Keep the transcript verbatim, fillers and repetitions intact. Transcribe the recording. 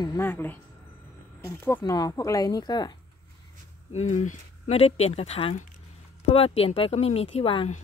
มากเลย อย่างพวกหน่อพวกอะไรนี่ก็ อืม ไม่ได้เปลี่ยนกระถาง เพราะว่าเปลี่ยนไปก็ไม่มีที่วาง